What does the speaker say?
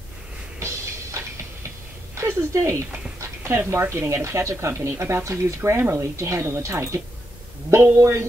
This is Dave, head of marketing at a ketchup company, about to use Grammarly to handle a tight. Boy.